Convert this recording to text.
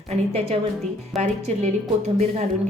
आणि त्याच्यावरती बारीक चिरलेली कोथिंबीर घालून.